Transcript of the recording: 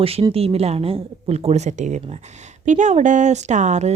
Ocean തീമിലാണ് പുൽക്കൂട് set ചെയ്തിരുന്നത്. പിന്നെ അവിടെ സ്റ്റാർ.